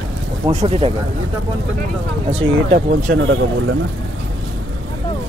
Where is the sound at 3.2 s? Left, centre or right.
Right.